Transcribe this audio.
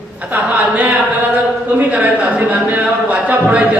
आता हा अन्याय आपल्याला जर कमी करायचा असेल, अन्यायावर वाचा फोडायची.